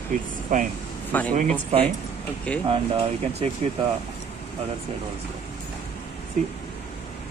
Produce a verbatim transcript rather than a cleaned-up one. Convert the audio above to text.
It's fine. Fine. It's showing it's okay. fine. Okay. And uh, you can check with uh, other side also. See.